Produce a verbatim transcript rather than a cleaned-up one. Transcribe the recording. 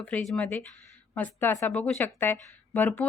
फ्रीजमध्ये मस्त असा बघू शकताय भरपूर.